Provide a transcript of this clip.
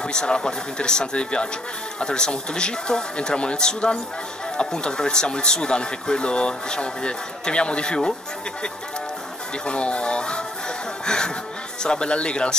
Qui sarà la parte più interessante del viaggio. Attraversiamo tutto l'Egitto, entriamo nel Sudan, appunto attraversiamo il Sudan, che è quello, diciamo, che temiamo di più. Dicono sarà bella allegra la